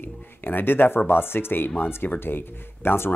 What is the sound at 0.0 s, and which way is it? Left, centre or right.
Speech, left.